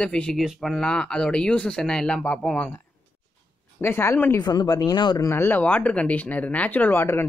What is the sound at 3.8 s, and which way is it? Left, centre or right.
Speech, left.